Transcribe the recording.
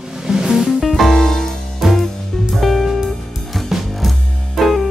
(no speech)